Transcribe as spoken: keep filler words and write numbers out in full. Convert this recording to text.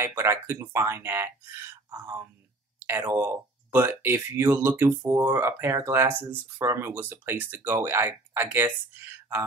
But I couldn't find that um, at all. But if you're looking for a pair of glasses, Firman was the place to go. I, I guess.